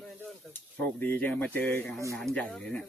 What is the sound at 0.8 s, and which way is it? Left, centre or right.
Speech, left.